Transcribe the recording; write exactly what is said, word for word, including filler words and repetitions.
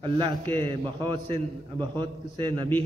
अल्लाह के बहुत से बहुत से नबी।